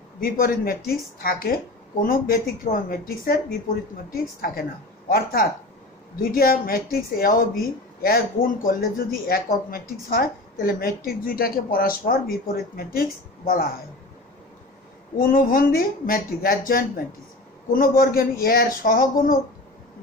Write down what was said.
বিপরীত ম্যাট্রিক্স থাকে, কোনো ব্যতিক্রমী ম্যাট্রিক্সের বিপরীত ম্যাট্রিক্স থাকে না। অর্থাৎ দুইটা ম্যাট্রিক্স এ ও বি এর গুণ করলে যদি একক ম্যাট্রিক্স হয়, তাহলে ম্যাট্রিক্স দুইটাকে পরস্পর বিপরীত ম্যাট্রিক্স বলা হয়। অনুবন্ধী matrix, adjoint matrix, কোনো বর্গের এর সহগুণক।